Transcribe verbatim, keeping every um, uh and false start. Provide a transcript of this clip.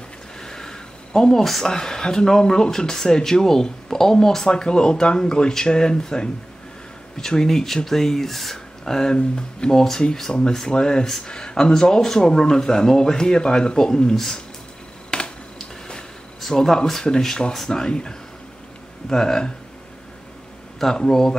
Almost, I, I don't know, I'm reluctant to say jewel, but almost like a little dangly chain thing between each of these um, motifs on this lace. And there's also a run of them over here by the buttons. So that was finished last night. There. That row